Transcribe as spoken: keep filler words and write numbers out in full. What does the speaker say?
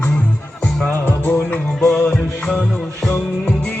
শ্রাবণ বর্ষণ সঙ্গী।